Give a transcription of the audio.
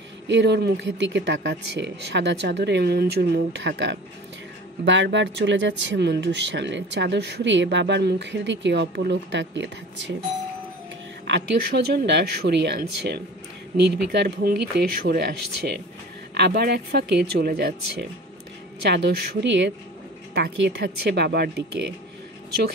এর ওর মুখের দিকে তাকাচ্ছে। সাদা চাদরে মঞ্জুর মুখ ঢাকা। বারবার চলে যাচ্ছে মঞ্জুর সামনে। চাদর সরিয়ে বাবার মুখের দিকে অপলক তাকিয়ে থাকছে। আত্মীয় স্বজনরা সরিয়ে আনছে। নির্বিকার ভঙ্গিতে সরে আসছে, আবার এক ফাঁকে চলে যাচ্ছে। চাদর সরিয়ে তাকিয়ে থাকছে বাবার দিকে। চোখে।